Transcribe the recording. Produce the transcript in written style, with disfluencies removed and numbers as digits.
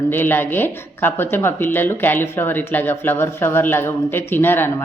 ఉండేలాగే. కాకపోతే మా పిల్లలు క్యాలీఫ్లవర్ ఇట్లాగా ఫ్లవర్ ఫ్లవర్ లాగా ఉంటే తినరు అనమాట.